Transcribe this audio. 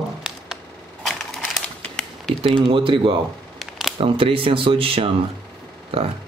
E tem um outro igual. Então, três sensores de chama, tá?